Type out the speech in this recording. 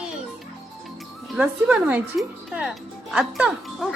लस्सी बनवायची आत्ता?